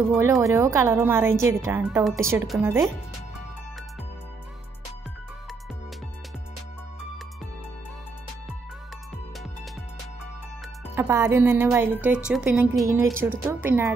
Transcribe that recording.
ഇതുപോലെ ഓരോ കളറും അറേഞ്ച് ചെയ്തിട്ടാണ് കേട്ടോ ഒട്ടിച്ചെടുക്കുന്നത്. അപ്പോൾ ആദ്യം തന്നെ വയലറ്റ് വെച്ചു, പിന്നെ ഗ്രീൻ വെച്ച് കൊടുത്തു, പിന്നെ.